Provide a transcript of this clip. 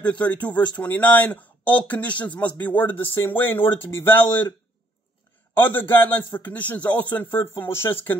32, verse 29. All conditions must be worded the same way in order to be valid. Other guidelines for conditions are also inferred from Moshe's